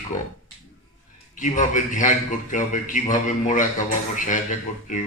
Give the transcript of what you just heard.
কিভাবে ধ্যান করতে হবে, কিভাবে মোরাকাবা মুশাহেদা করতে।